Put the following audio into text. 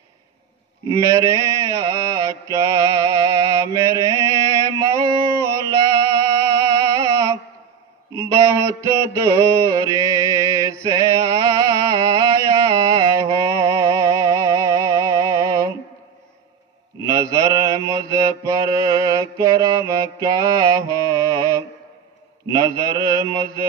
मेरे आका, मेरे मौला, बहुत दूरी से आया हूँ, नजर मुझ पर करम का हो, नजर मुझ।